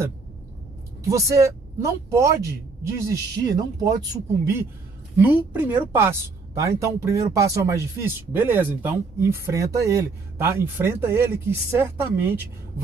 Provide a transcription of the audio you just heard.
Que você não pode desistir, não pode sucumbir no primeiro passo, tá? Então, o primeiro passo é o mais difícil? Beleza, então enfrenta ele, tá? Enfrenta ele que certamente